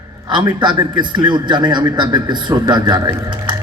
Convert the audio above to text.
আমি তাদেরকে স্যালুট জানাই, আমি তাদেরকে শ্রদ্ধা জানাই।